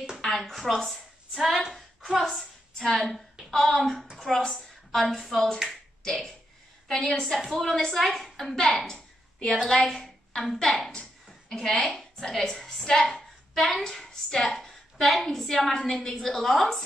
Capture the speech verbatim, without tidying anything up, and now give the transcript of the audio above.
And cross, turn, cross, turn, arm, cross, unfold, dig. Then you're gonna step forward on this leg and bend. The other leg and bend. Okay, so that goes step, bend, step, bend. You can see I'm adding in these little arms.